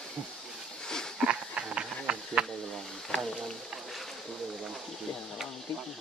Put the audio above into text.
អានោះអាទៀនទៅកន្លងហើយបានទីទៅកន្លងទីកន្លងតិច។